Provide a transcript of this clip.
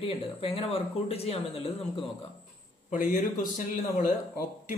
ചെയ്യേണ്ടത്. അപ്പോൾ എങ്ങനെ വർക്കൗട്ട് ചെയ്യാമെന്നുള്ളത് നമുക്ക് നോക്കാം. അപ്പോൾ ഈ ഒരു ക്വസ്റ്റ്യനിൽ നമ്മൾ